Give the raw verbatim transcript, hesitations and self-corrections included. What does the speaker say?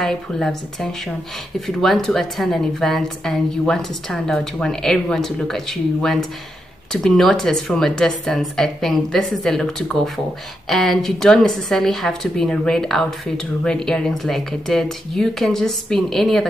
Type who loves attention, if you'd want to attend an event and you want to stand out, you want everyone to look at you, you want to be noticed from a distance, I think this is the look to go for. And you don't necessarily have to be in a red outfit or red earrings like I did. You can just be in any other